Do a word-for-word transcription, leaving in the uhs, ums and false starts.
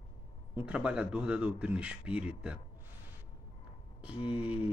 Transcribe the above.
Um trabalhador da doutrina espírita que